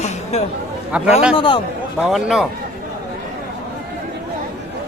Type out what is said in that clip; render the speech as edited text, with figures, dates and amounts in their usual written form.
আপনার না? 52।